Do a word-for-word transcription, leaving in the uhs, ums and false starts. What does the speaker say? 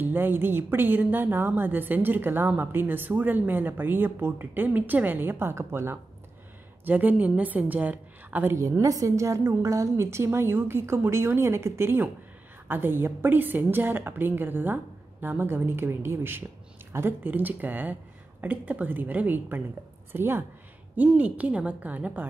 இல்லை, இது இப்படி இருந்தால் நாம் அதை செஞ்சுருக்கலாம் அப்படின்னு சூழல் மேலே பழிய போட்டுட்டு மிச்ச வேலையை பார்க்க போகலாம். ஜெகன் என்ன செஞ்சார், அவர் என்ன செஞ்சார்னு உங்களால் நிச்சயமாக யூகிக்க முடியும்னு எனக்கு தெரியும். அதை எப்படி செஞ்சார் அப்படிங்கிறது தான் நாம் கவனிக்க வேண்டிய விஷயம். அதை தெரிஞ்சுக்க அடுத்த பகுதி வரை வெயிட் பண்ணுங்க, சரியா? இன்னைக்கு நமக்கான பாடம்.